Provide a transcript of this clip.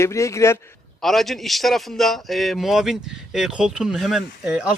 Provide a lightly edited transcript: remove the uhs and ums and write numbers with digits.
Devreye girer. Aracın iç tarafında muavin koltuğunun hemen alt